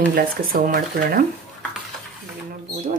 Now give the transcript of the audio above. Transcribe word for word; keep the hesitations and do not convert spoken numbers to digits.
ಗ್ಲಾಸ್ಗೆ serve ಮಾಡ್ಕೊಳ್ಳೋಣ. ನೋಡ್ಬೋದು.